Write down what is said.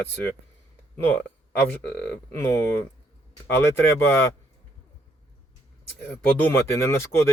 Ну, але треба подумати, не нашкодить.